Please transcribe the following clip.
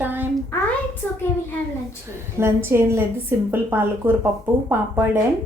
Time. It's okay, we'll have lunch later. Lunch ఏం లేదు, simple పాలకూర పప్పు, పాపడ్ అండ్.